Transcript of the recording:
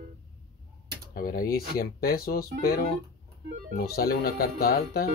A ver, ahí 100 pesos, pero nos sale una carta alta.